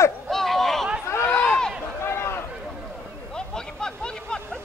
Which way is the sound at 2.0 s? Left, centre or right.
Left.